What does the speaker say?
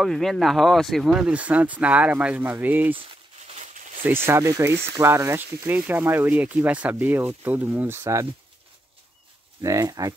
Vivendo na Roça, Evandro Santos na área mais uma vez. Vocês sabem que é isso, claro, né? Acho que creio que a maioria aqui vai saber, ou todo mundo sabe, né?